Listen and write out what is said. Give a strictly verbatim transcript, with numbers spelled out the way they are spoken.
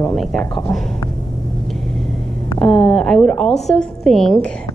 Will make that call. Uh, I would also think.